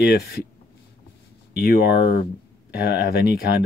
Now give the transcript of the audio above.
If you have any kind